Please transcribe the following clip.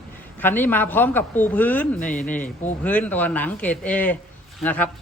คันนี้มาพร้อมกับปูพื้นนี่ปูพื้นตัวหนังเกรด A นะครับ